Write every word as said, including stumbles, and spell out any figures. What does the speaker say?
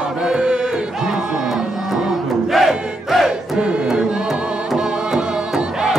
Jason Robert.